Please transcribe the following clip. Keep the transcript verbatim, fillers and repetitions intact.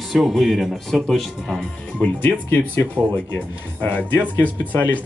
Все выверено, все точно там. Были детские психологи, э, детские специалисты.